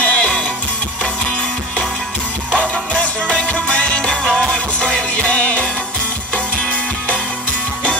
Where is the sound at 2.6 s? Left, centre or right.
Left.